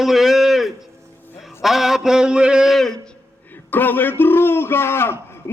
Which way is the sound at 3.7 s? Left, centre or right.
Left.